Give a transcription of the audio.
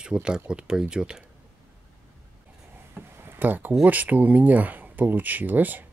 Вот так вот пойдет. Так, вот что у меня получилось.